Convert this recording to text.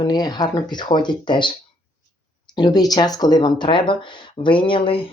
Вони гарно підходять теж. Любий час, коли вам треба, вийняли.